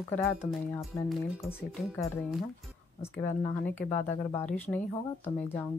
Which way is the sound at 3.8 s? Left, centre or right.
Left.